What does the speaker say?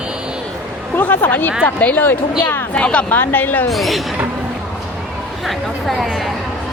คุณลูกค้าสามารถหยิบจับได้เลยทุกอย่างเอากลับบ้านได้เลย หากาแฟ